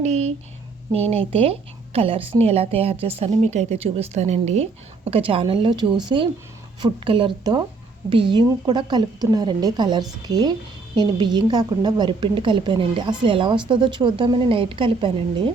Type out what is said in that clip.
నేనైతే కలర్స్ని ఎలా తయారు చేస్తానో మీకైతే చూపిస్తానండి. ఒక ఛానల్లో చూసి ఫుడ్ కలర్తో బియ్యం కూడా కలుపుతున్నారండి కలర్స్కి. నేను బియ్యం కాకుండా వరిపిండి కలిపానండి. అసలు ఎలా వస్తుందో చూద్దామని నైట్ కలిపానండి.